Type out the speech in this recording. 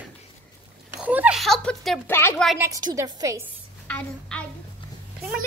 Who the hell puts their bag right next to their face? I don't. Putting my